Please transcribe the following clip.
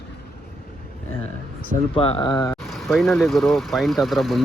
ಸ್ವಲ್ಪ ಫೈನಲಿ ಗುರು ಪಾಯಿಂಟ್ ಹತ್ರ ಬಂದು.